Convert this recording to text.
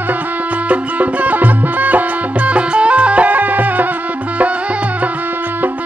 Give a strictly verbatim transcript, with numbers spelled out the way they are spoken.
(no speech)